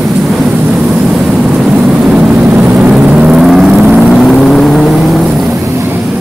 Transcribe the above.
(no speech)